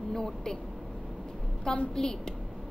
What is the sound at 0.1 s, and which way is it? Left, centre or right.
Speech, centre.